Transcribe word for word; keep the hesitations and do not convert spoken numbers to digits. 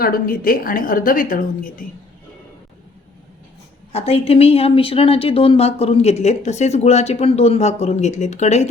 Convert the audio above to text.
काढून घेते आणि अर्ध वितळवून घेते. आता इथे मी ह्या मिश्रणाचे दोन भाग करून घेतलेत, तसेच गुळाचे पण दोन भाग करून घेतलेत. कढईत.